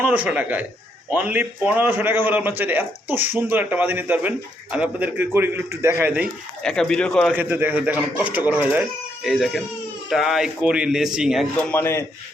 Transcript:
1500 টাকায়, অনলি 1500 টাকা হলে আপনার চাইলে এত সুন্দর একটা মাদি নিতে পারবেন। আমি আপনাদেরকে কড়িগুলো একটু দেখাই দিই, একা ভিডিও করার ক্ষেত্রে দেখানো কষ্টকর হয়ে যায়। এই দেখেন টাই করি লেসিং একদম মানে।